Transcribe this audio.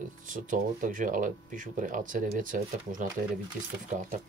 co to, takže ale píšu tady AC900, tak možná to je 900, tak.